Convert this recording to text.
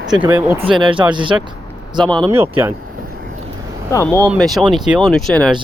Çünkü benim 30 enerji harcayacak zamanım yok yani. Tamam, 15, 12, 13 enerji.